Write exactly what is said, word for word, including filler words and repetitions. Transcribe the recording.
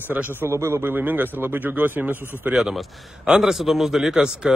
Ir aš esu labai labai laimingas ir labai džiaugiuosi jumis visus turėdamas. Antras įdomus dalykas, kad